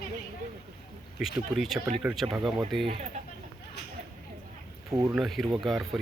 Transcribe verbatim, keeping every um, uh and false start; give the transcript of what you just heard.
विष्णुपुरीच्या पलीकडच्या भागामध्ये पूर्ण हिरवगार.